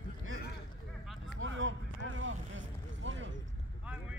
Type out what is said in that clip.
Ej, skloni on, skloni vamo, desno, skloni on.